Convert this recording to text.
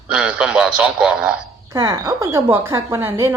เพิ่นบอกสองกองเนาะ ค่ะ เอ้า เพิ่นก็บอกคักปานนั้นเด้เนาะ